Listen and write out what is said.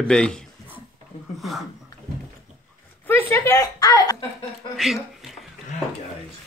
Be. For a second, I. God, guys.